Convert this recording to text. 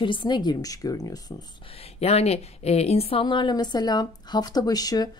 İçerisine girmiş görünüyorsunuz. Yani insanlarla mesela hafta başı